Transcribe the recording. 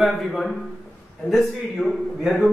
Everyone, in this video we are going